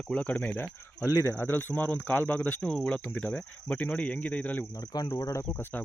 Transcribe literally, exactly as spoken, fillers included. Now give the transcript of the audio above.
ಹುಳ ಕಡಿಮೆ ಇದೆ, ಅಲ್ಲಿದೆ. ಅದರಲ್ಲಿ ಸುಮಾರು ಒಂದು ಕಾಲು ಭಾಗದಷ್ಟು ಹುಳ ತುಂಬಿದ್ದಾವೆ. ಬಟ್ ನೋಡಿ ಹೆಂಗಿದೆ, ಇದರಲ್ಲಿ ನಡ್ಕೊಂಡು ಓಡಾಡೋಕ್ಕೂ ಕಷ್ಟ.